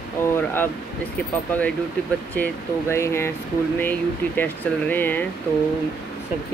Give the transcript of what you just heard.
और अब इसके पापा गए ड्यूटी, बच्चे तो गए हैं स्कूल में, यूटी टेस्ट चल रहे हैं तो सबके।